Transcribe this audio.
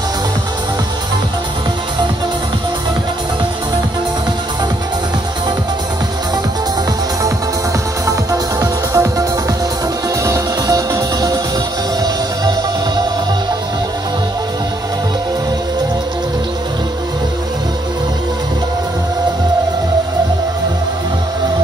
(no speech)